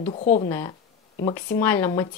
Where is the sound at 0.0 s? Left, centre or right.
Centre.